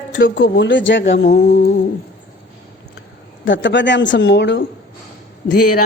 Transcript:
కుములు జగము. దత్తపది అంశం 3. ధీర.